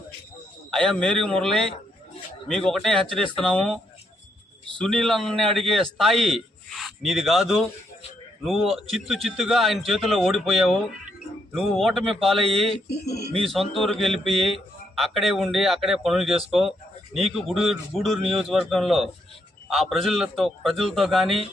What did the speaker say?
అయ్యా మేరీ మురళి, మీకు ఒకటే హెచ్చరిస్తున్నాము, సునీల్ అన్నని అడిగే స్థాయి నీది కాదు. నువ్వు చిత్తు చిత్తుగా ఆయన చేతిలో ఓడిపోయావు. నువ్వు ఓటమి పాలయ్యి మీ సొంత ఊరికి వెళ్ళిపోయి అక్కడే ఉండి అక్కడే పనులు చేసుకో. నీకు గూడూరు నియోజకవర్గంలో ఆ ప్రజలతో కానీ.